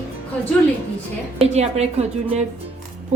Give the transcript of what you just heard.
ખજૂર લીધી છે. જે આપણે ખજૂરને.